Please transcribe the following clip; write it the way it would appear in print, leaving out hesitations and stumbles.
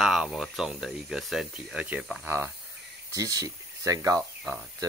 那么重的一个身体，而且把它举起升高啊，这。